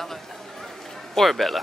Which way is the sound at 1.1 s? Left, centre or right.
Centre.